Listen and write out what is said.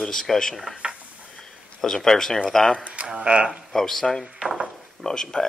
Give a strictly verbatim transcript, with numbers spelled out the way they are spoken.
Discussion. Those in favor signify with aye. Aye. Opposed, same. Motion passed.